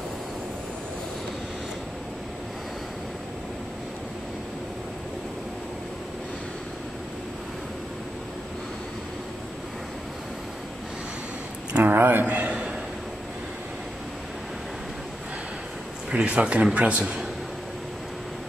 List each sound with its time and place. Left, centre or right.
11.7 s speech: right
12.3 s a sound: right
16.3 s speech: right
17.0 s a man's voice: centre